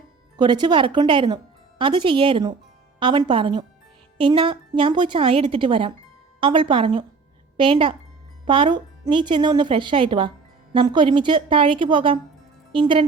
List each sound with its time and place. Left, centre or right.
0.3 s a woman's voice: centre